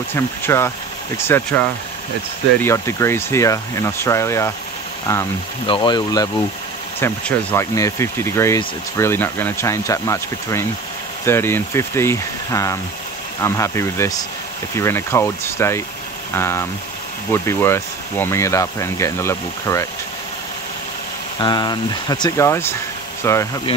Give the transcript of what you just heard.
Temperature, etc. It's 30 odd degrees here in Australia. The oil level temperature is like near 50 degrees. It's really not going to change that much between 30 and 50. I'm happy with this. If you're in a cold state, would be worth warming it up and getting the level correct. And that's it, guys. So I hope you